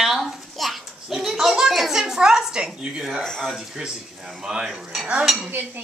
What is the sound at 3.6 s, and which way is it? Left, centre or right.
Speech, centre.